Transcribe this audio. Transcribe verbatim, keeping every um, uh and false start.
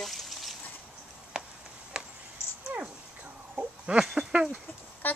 There we go.